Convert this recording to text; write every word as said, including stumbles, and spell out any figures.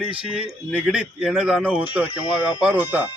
शी निगडीत येणं जाणं होतं किंवा व्यापार होता.